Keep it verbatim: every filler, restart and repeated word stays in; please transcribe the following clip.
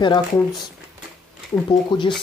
Temperar com um pouco de